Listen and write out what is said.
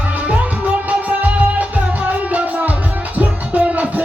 বঙ্গমাতা কামাল জামাল ছোট্ট।